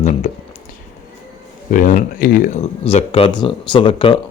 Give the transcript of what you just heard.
ഞാൻ ഈ സക്കാത്ത് സദക്ക.